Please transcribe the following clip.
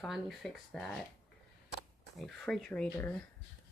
Finally fixed that. My refrigerator.